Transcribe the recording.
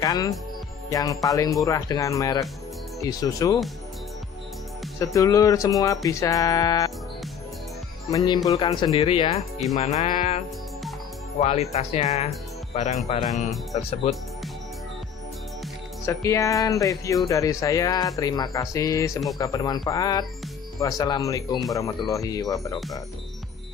Kan yang paling murah dengan merek Isuzu. Sedulur semua bisa menyimpulkan sendiri ya gimana kualitasnya barang-barang tersebut. Sekian review dari saya, terima kasih, semoga bermanfaat. Wassalamualaikum warahmatullahi wabarakatuh.